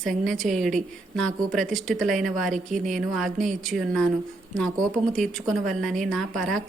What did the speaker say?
సంజ్ఞ చేయుడి. నాకు ప్రతిష్ఠితులైన వారికి నేను ఆజ్ఞ ఇచ్చియున్నాను. నా కోపము తీర్చుకొనవలెనని నా.